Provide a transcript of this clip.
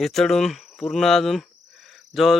हे चढून पूर्ण अजून जवळ.